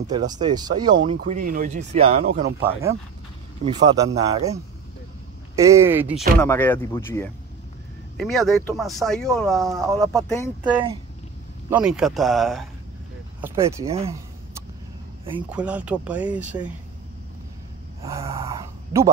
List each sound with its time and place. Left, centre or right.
0.0 s speech: centre
1.2 s speech: right
2.6 s speech: centre
5.6 s speech: centre
6.4 s speech: centre
9.7 s speech: centre
9.9 s speech: centre
11.7 s speech: centre
15.5 s speech: centre
18.0 s speech: centre